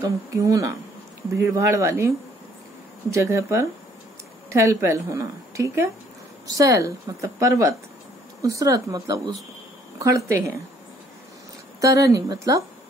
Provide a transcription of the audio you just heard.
कम होना, भीड़ भाड़ वाली जगह पर ठहल पहल होना, ठीक है। शैल मतलब पर्वत, उसरत मतलब उस खड़ते हैं, तरनी मतलब।